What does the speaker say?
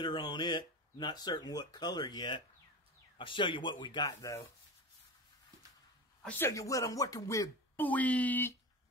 On it. Not certain what color yet. I'll show you what we got though. I'll show you what I'm working with, boy.